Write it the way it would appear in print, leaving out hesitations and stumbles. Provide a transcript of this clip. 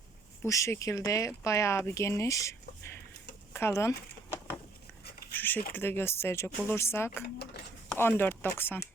Bu şekilde bayağı bir geniş, kalın. Şu şekilde gösterecek olursak 14.90.